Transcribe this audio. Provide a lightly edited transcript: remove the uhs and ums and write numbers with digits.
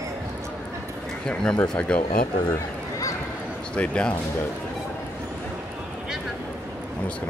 Can't remember if I go up or stay down, but I'm just gonna